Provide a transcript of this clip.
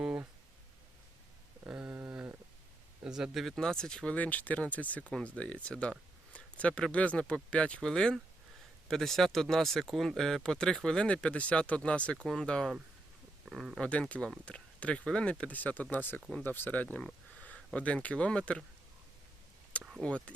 За 19 хвилин 14 секунд, здається, да. Це приблизно по 5 хвилин 51 секунда, по 3 хвилини 51 секунда 1 кілометр. 3 хвилини 51 секунда в середньому 1 кілометр. От.